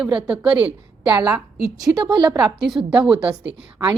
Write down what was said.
व्रत करेल त्याला इच्छित फलप्राप्तीसुद्धा होत असते. आणि